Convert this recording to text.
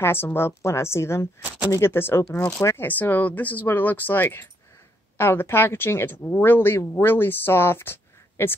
Pass them up when I see them. Let me get this open real quick. Okay, so this is what it looks like out of the packaging. It's really, really soft. It's